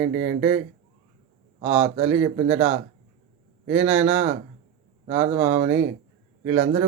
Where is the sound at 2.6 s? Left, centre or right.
Centre.